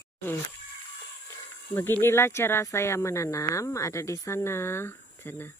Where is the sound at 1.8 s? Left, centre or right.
Centre.